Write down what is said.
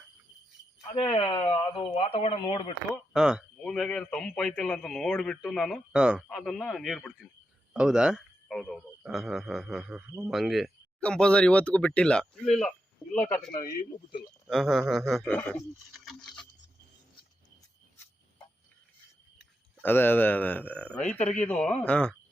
ಅದೇ ಅದು ವಾತಾವರಣ ನೋಡ್ಬಿಟ್ಟು, ಭೂಮಿಯಾಗೆ ತಂಪೈತಿಲ್ಲ ಅಂತ ನೋಡ್ಬಿಟ್ಟು ನಾನು ಅದನ್ನ ನೀರ್ ಬಿಡ್ತೀನಿ. ಹೌದಾ? ಹೌದೌದು. ಹಾಂ ಹಾಂ ಹಾಂ ಹಾಂ ಹಾಂ ಹಂಗೆ ಕಂಪೋಸರ್ ಇವತ್ತಿಗೂ ಬಿಟ್ಟಿಲ್ಲ? ಇಲ್ಲ ಇಲ್ಲ ಇಲ್ಲ ಕಾರ್ತಿಕ್, ನಾನು ಈಗಲೂ ಬಿಟ್ಟಿಲ್ಲ. ಹಾಂ ಹಾಂ ಹಾಂ ಹಾಂ ಹಾಂ ಅದೇ ಅದೇ ಅದೇ ಅದೇ. ರೈತರಿಗೆ ಇದು.